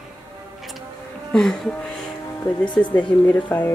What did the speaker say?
But this is the humidifier.